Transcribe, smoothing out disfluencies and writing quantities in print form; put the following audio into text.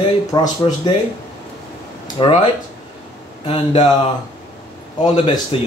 Prosperous day. All right? And all the best to you.